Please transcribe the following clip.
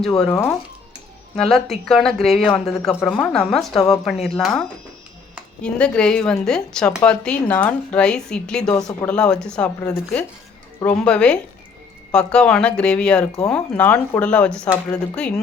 வரும். நல்லா திக்கான கிரேவியாக வந்ததுக்கப்புறமா நம்ம ஸ்டவ் ஆஃப் பண்ணிடலாம். இந்த கிரேவி வந்து சப்பாத்தி, நான், ரைஸ், இட்லி, தோசை கூடலாம் வச்சு சாப்பிட்றதுக்கு ரொம்பவே பக்காவான கிரேவியாக இருக்கும். நான் கூடலாம் வச்சு சாப்பிட்றதுக்கு இன்னும்.